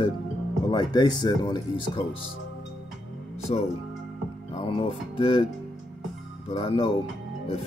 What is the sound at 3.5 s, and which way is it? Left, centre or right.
Speech, left.